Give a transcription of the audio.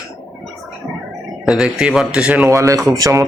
দেখতেই পারতেছেন ওয়ালে খুব চমৎকার।